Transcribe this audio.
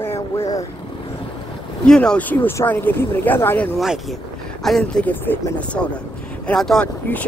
Where, you know, she was trying to get people together. I didn't like it. I didn't think it fit Minnesota. And I thought you should.